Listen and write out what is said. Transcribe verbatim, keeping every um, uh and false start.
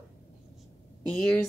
Years.